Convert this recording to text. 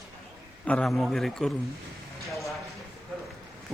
आराम वगैरे करून.